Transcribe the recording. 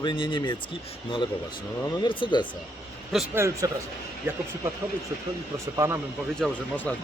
Nie niemiecki, no ale popatrz, no mamy Mercedesa. Proszę, przepraszam, jako przypadkowy przechodni, proszę pana, bym powiedział, że można.